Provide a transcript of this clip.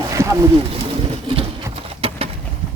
ท่านมาอยู่